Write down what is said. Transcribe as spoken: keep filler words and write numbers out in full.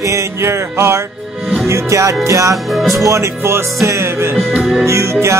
In your heart. You got God twenty-four seven. You got.